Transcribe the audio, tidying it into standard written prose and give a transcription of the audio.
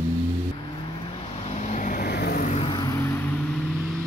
(no speech)